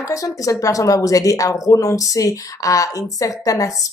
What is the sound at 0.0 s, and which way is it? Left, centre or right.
A woman's voice, left.